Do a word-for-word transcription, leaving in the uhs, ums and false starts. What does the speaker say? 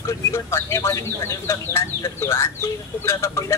जीवन भन्ने मैले भने एउटा सुनामी जस्तो हो। हामीले यस्तो कुरा त पहिला।